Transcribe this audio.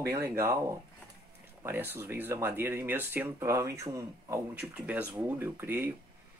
Bem legal, ó. Parece os veios da madeira, e mesmo sendo provavelmente algum tipo de basswood, eu creio.